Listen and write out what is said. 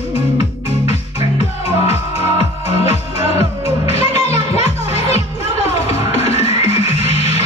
跟着我。那个两条狗还是两条狗？